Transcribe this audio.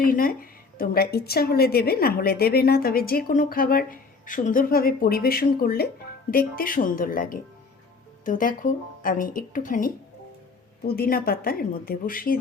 নয়, তোমরা ইচ্ছা হলে দেবে, না হলে দেবে না, তবে যে কোনো খাবার সুন্দরভাবে পরিবেশন করলে দেখতে সুন্দর লাগে। তো দেখো আমি একটুখানি পুদিনা পাতা এর মধ্যে বসিয়ে।